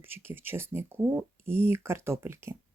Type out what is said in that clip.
Зубчиків чеснику і картопельки.